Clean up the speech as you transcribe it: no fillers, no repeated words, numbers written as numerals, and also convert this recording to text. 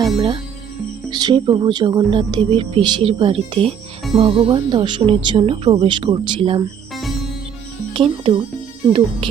আমরা শ্রী প্রভু জগন্নাথ দেবের পিসির বাড়িতে ভগবান দর্শনের জন্য প্রবেশ করছিলাম, কিন্তু দুঃখের।